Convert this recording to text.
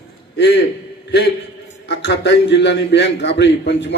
એ ઠેક આખા 3 જિલ્લાની બેંક આપણી પંચમહાલ.